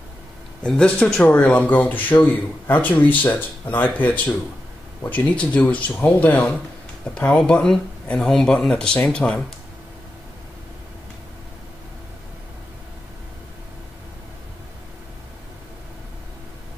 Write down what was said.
In this tutorial, I'm going to show you how to reset an iPad 2. What you need to do is to hold down the power button and home button at the same time.